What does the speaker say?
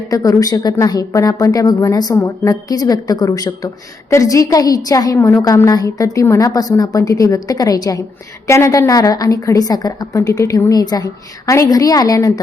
व्यक्त करू शकत नाही, पण आपण त्या भगवानासमोर नक्कीच व्यक्त करू शकतो. तर जी काही इच्छा आहे, मनोकामना आहे, तर ती मनापासून आपण तिथे व्यक्त करायची आहे. त्यानंतर नारळ आणि खडीसाखर आपण तिथे ठेवून यायचं आहे आणि घरी आल्यानंतर.